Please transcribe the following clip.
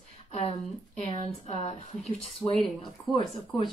And you're just waiting, of course.